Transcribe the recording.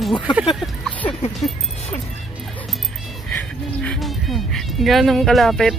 Ganong kalapit.